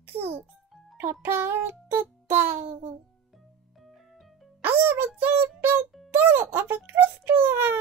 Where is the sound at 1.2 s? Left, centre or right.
Right.